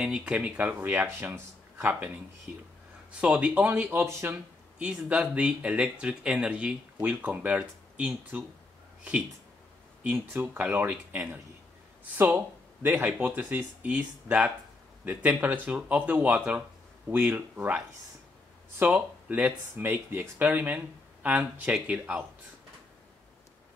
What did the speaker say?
Any chemical reactions happening here. So the only option is that the electric energy will convert into heat, into caloric energy. So the hypothesis is that the temperature of the water will rise. So let's make the experiment and check it out.